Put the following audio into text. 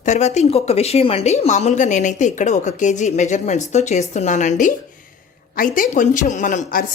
తర్వాత ఇంకొక విషయం అండి, మామూలుగా నేనైతే ఇక్కడ 1 కేజీ మెజర్మెంట్స్తో చేస్తున్నానండి. అయితే కొంచెం మనం అరిసె